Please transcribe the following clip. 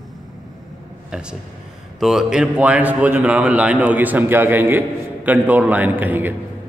ऐसे। तो इन पॉइंट्स को जो बनाने में लाइन होगी इसे हम क्या कहेंगे, कंटूर लाइन कहेंगे।